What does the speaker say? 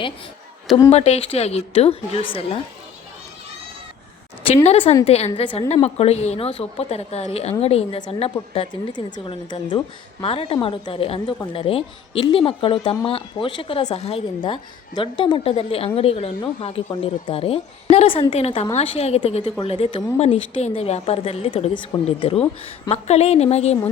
ತುಂಬ ಟೇಸ್ಟಿಯಾಗಿತ್ತು ಜ್ಯೂಸ್ ಎಲ್ಲ. ಚಿಣ್ಣರ ಸಂತೆ ಅಂದರೆ ಸಣ್ಣ ಮಕ್ಕಳು ಏನೋ ಸೊಪ್ಪು ತರಕಾರಿ ಅಂಗಡಿಯಿಂದ ಸಣ್ಣ ಪುಟ್ಟ ತಿಂಡಿ ತಿನಿಸುಗಳನ್ನು ತಂದು ಮಾರಾಟ ಮಾಡುತ್ತಾರೆ ಅಂದುಕೊಂಡರೆ, ಇಲ್ಲಿ ಮಕ್ಕಳು ತಮ್ಮ ಪೋಷಕರ ಸಹಾಯದಿಂದ ದೊಡ್ಡ ಮಟ್ಟದಲ್ಲಿ ಅಂಗಡಿಗಳನ್ನು ಹಾಕಿಕೊಂಡಿರುತ್ತಾರೆ. ಚಿಣ್ಣರ ಸಂತೆಯನ್ನು ತಮಾಷೆಯಾಗಿ ತೆಗೆದುಕೊಳ್ಳದೆ ತುಂಬ ನಿಷ್ಠೆಯಿಂದ ವ್ಯಾಪಾರದಲ್ಲಿ ತೊಡಗಿಸಿಕೊಂಡಿದ್ದರು. ಮಕ್ಕಳೇ, ನಿಮಗೆ.